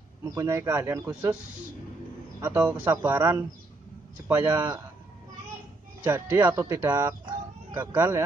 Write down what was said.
Mempunyai keahlian khusus atau kesabaran supaya jadi atau tidak gagal ya.